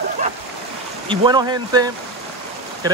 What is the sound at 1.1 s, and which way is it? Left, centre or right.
Speech, centre.